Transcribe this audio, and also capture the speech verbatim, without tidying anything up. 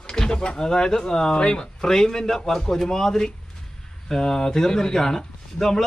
അതായത് ഫ്രെയിമിന്റെ വർക്ക് ഒരുമാതിരി ആ, തീർന്നിരിക്കുകയാണ്. ഇത് നമ്മൾ.